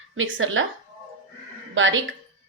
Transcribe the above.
मिक्सरला बारीक.